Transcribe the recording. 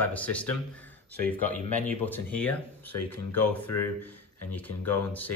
Clevr system. So you've got your menu button here, so you can go through and you can go and see